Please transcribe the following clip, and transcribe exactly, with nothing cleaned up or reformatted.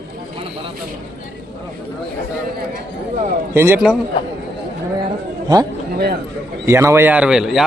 ఏం చెప్పినావు? ఆ? ఎనభై ఆరు వేలు.